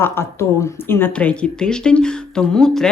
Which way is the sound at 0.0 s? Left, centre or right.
Centre.